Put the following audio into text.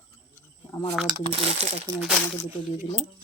আমার আবার দেরি করেছে, কাকিমা যে আমাকে দুটো দিয়ে দিল।